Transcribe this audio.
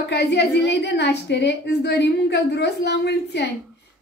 Ocazia zilei de naștere, îți dorim un călduros la mulți ani.